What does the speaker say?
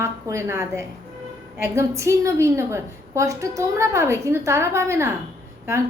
করে না দেয়, একদম ছিন্ন ভিন্ন করে। কষ্ট তোমরা পাবে কিন্তু তারা পাবে না, কারণ।